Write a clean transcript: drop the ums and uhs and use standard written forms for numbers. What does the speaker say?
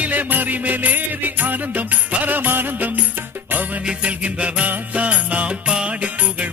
மறிமேலேறி ஆனந்தம் பரமானந்தம் பவனி செல்கின்ற ராசா நாம் பாடி புகழ்.